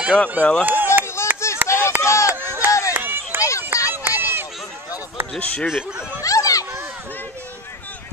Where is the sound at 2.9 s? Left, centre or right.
Right.